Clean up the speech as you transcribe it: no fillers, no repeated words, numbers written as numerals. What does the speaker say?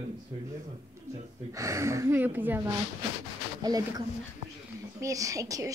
Söyleyemem. Yapacağız artık. Eledik onu. 1, 2, 3.